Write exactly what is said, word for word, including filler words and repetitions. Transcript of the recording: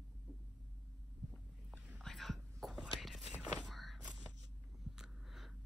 I got quite a few more.